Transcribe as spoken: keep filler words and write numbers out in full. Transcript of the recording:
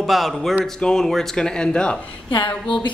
About where it's going, where it's going to end up. Yeah, well,